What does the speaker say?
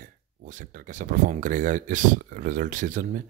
वो सेक्टर कैसा परफॉर्म करेगा इस रिजल्ट सीजन में।